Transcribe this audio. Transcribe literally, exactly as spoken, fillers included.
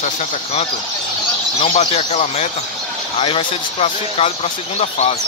sessenta cantos, não bater aquela meta, aí vai ser desclassificado para a segunda fase.